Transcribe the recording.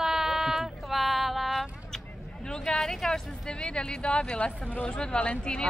Hvala. Drugari, kao što ste videli, dobila sam ružu od Valentine.